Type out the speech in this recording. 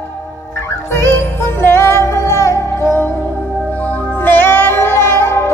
We will never let go, never let.